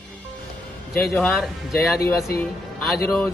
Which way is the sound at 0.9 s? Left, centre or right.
Centre.